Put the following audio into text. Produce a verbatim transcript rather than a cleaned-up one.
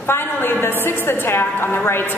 Finally, the sixth attack on the rights